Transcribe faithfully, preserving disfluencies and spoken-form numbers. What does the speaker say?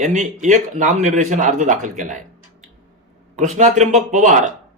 यांनी एक नामनिर्देशन अर्ज दाखल केला आहे. कृष्णा त्र्यंबक पवार.